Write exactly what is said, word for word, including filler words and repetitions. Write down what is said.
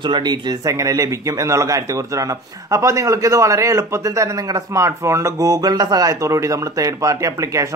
Details എങ്ങനെ ലഭിക്കും എന്നുള്ള കാര്യത്തെക്കുറിച്ചാണ്. അപ്പോൾ നിങ്ങൾക്കിത് വളരെ എളുപ്പത്തിൽ തന്നെ നിങ്ങളുടെ സ്മാർട്ട് ഫോണിന്റെ ഗൂഗിളിന്റെ സഹായത്തോടുകൂടി നമ്മൾ third party application.